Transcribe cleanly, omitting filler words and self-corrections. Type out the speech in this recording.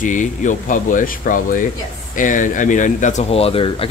You'll publish probably. Yes. And I mean, that's a whole other. I